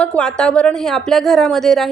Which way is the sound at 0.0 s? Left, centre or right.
Centre.